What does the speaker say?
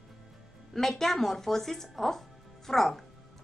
Metamorphosis of frog.